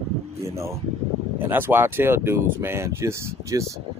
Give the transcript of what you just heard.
You know, and that's why I tell dudes, man, just.